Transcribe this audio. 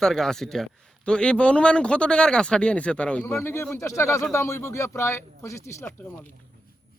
তার গাছ এটা। তো এই অনুমান কত টাকার গাছ কাটিয়ে নিছে তারা হইব? অনুমানিক 50টা গাছের দাম হইব গিয়া প্রায় 25-30 লাখ টাকা মালিক।